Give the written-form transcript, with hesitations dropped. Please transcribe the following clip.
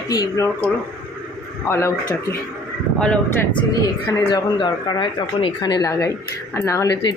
Ignore করো all আউটটাকে। All আউটটা actually এখানে যখন দরকার হয় তখন এখানে লাগাই, আর না হলে তো।